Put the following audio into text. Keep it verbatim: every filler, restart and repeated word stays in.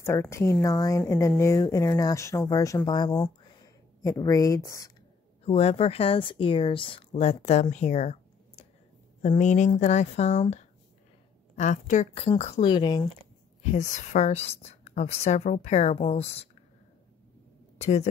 thirteen nine in the New International Version Bible, it reads, "Whoever has ears, let them hear." The meaning that I found, after concluding his first of several parables to the